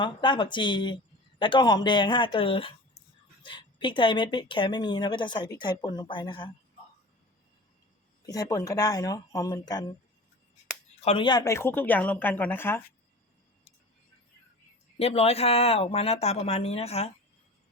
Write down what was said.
รากผักชี แล้วก็หอมแดง5 เกลอ พริกไทยเม็ดพริกแขไม่มีเราก็จะใส่พริกไทยป่นลงไปนะคะ พริกไทยป่นก็ได้เนาะหอมเหมือนกัน ขออนุญาตไปคลุกทุกอย่างรวมกันก่อนนะคะ เรียบร้อยค่ะ ออกมาหน้าตาประมาณนี้นะคะ